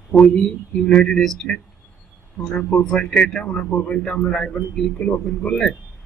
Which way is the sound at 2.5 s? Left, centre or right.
Centre.